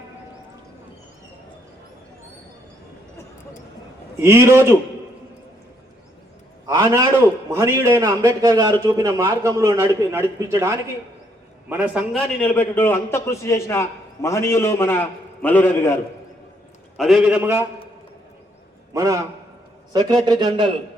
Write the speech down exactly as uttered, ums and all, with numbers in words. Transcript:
ఈరోజు ఆనాడు మహనీయుడైన అంబేద్కర్ గారు చూపిన మార్గంలో నడిపి నడిపించడానికి మన సంఘాన్ని నిలబెట్టడంలో అంత కృషి చేసిన మహనీయులు మన మల్లు రవి గారు. అదేవిధముగా మన సెక్రటరీ జనరల్.